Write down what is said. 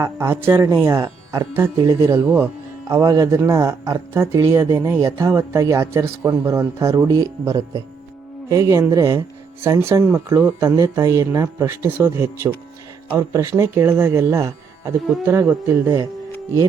ಆಚರಣೆಯ ಅರ್ಥ ತಿಳಿದಿರಲ್ವೋ ಆವಾಗ ಅದನ್ನು ಅರ್ಥ ತಿಳಿಯದೇನೆ ಯಥಾವತ್ತಾಗಿ ಆಚರಿಸ್ಕೊಂಡು ಬರುವಂಥ ರೂಢಿ ಬರುತ್ತೆ. ಹೇಗೆ ಅಂದರೆ, ಸಣ್ಣ ಸಣ್ಣ ಮಕ್ಕಳು ತಂದೆ ತಾಯಿಯನ್ನು ಪ್ರಶ್ನಿಸೋದು ಹೆಚ್ಚು. ಅವ್ರ ಪ್ರಶ್ನೆ ಕೇಳಿದಾಗೆಲ್ಲ ಅದಕ್ಕೆ ಉತ್ತರ ಗೊತ್ತಿಲ್ಲದೆ.